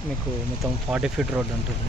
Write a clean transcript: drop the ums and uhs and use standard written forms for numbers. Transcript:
మీకు మొత్తం 40 feet road ఉంటుంది.